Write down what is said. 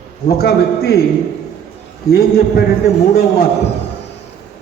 ఒక వ్యక్తి ఏం చెప్పాడంటే మూడో వార్డు.